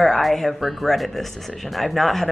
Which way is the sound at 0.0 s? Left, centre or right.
Centre.